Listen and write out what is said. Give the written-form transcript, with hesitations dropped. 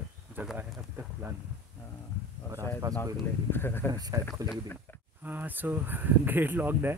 जगह है, अभी तक खुला नहीं। और आसपास कोई लोग शायद खुले भी नहीं। हाँ, सो गेट लॉक्ड है।